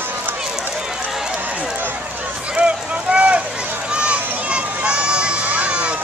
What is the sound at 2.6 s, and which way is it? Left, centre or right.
Vehicle, right.